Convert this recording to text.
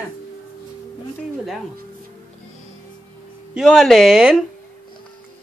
Antay mo lang. Yung alin?